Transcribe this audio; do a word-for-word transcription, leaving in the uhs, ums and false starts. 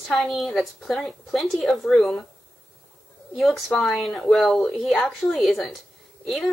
Tiny, that's pl- plenty of room. He looks fine. Well, he actually isn't. Even